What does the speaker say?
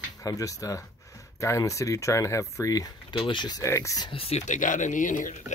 I'm just a guy in the city trying to have free, delicious eggs. Let's see if they got any in here today.